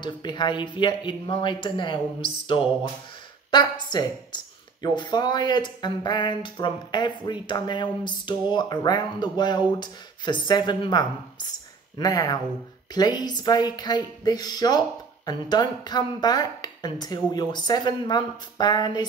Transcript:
Of behaviour in my Dunelm store. That's it. You're fired and banned from every Dunelm store around the world for 7 months. Now, please vacate this shop and don't come back until your 7-month ban is